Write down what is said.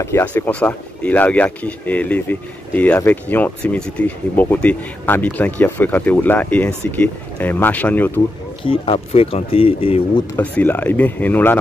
Ki a se konsa, e lari a ki leve e avèk yon timidite bò kote abitan ki ap frekante wout la e ensi ke machann yo tou ki ap frekante wout sila. Ebyen, nou la.